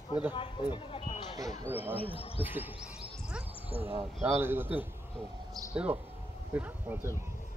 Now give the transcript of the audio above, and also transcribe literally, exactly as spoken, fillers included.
ఇదో, ఇగో, ఇగో, ఇగో, ఆ, బిస్కెట్. ఇగో, ఆ, చాలా ఇదిగో తిను. ఇగో, ఇటు, ఆ, తిను.